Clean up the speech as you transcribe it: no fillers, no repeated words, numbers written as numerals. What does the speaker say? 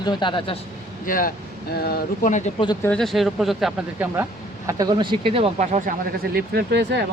জমিতে আদা চাষ যে রোপণের যে প্রযুক্তি রয়েছে সেই প্রযুক্তি আপনাদেরকে আমরা হাতে কলমে শিখিয়ে দেবো এবং পাশাপাশি আমাদের কাছে লিফলেট রয়েছে এবং।